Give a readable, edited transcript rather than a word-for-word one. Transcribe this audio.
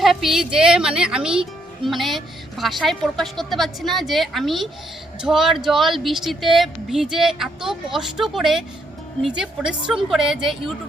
Happy যে মানে আমি মানে ভাষায় প্রকাশ করতে পারছি না যে আমি ঝড় জল বৃষ্টিতে ভিজে এত কষ্ট করে নিজে পরিশ্রম করে যে ইউটিউব।